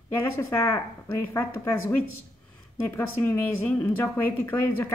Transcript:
E adesso sarà rifatto per Switch nei prossimi mesi, un gioco epico e.